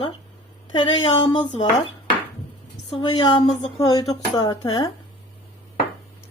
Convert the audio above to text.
Tereyağımız var. Sıvı yağımızı koyduk zaten.